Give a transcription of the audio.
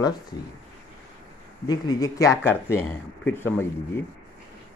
3। देख लीजिए क्या करते हैं, फिर समझ लीजिए।